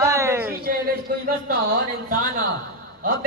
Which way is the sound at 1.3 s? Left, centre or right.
Right.